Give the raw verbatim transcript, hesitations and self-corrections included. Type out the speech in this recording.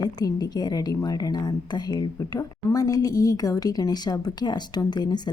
ತಿಂಡಿಗೆ ರೆಡಿ ಮಾಡೋಣ ಅಂತ ಹೇಳ್ಬಿಟ್ಟು. ನಮ್ಮನೇಲಿ ಈ ಗೌರಿ ಗಣೇಶ ಹಬ್ಬಕ್ಕೆ ಅಷ್ಟೊಂದೇನು.